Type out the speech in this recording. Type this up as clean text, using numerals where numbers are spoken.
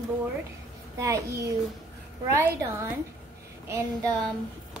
Board that you ride on, and.